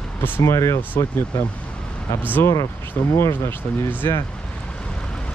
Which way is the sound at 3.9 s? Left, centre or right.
Left.